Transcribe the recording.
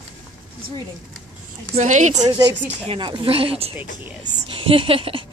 He's reading. Right? I just cannot believe how big he is.